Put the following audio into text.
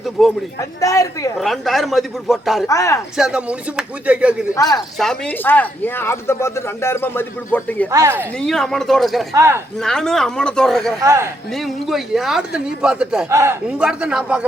போக முடியும். 2000த்துக்கு 2000 மதிப்பீடு போட்டாரு. சரி, அந்த முனிசிபல் கூத்தியா கேக்குது, சாமி ஏன் ஆட்டத்தை பார்த்து 2000 ரூபாய் மதிப்பீடு போட்டீங்க? நீயும் அம்மனத்தோட இருக்கிற, நானும் அம்மனத்தோட இருக்கிறேன். நீ உங்க ஆட்டத்தை நீ பார்த்துட்ட, உங்க ஆட்டத்தை நான் பார்க்க.